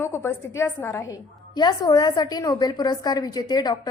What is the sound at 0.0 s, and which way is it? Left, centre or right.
A woman's voice, centre.